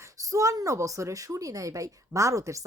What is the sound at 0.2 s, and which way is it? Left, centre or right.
A woman's voice, right.